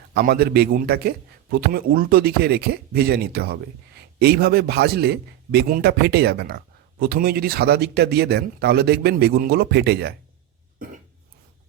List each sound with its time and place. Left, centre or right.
0.1 s a man's voice: right
10.8 s cough: right